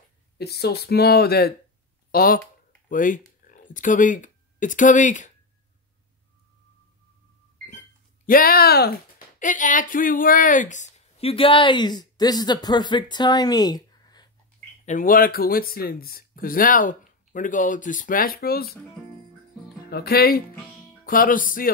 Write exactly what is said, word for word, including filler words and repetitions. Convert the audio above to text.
It's so small that... Oh, wait. It's coming. It's coming. Yeah! It actually works! You guys, this is the perfect timing. And what a coincidence. 'Cause now, we're gonna go to Smash Bros. Okay? Cloud will see.